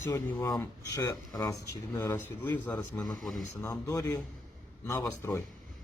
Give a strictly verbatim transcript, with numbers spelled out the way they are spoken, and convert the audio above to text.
Сьогодні вам ще раз, очередной раз відлив. Зараз ми знаходимося на Андорі, Новострой.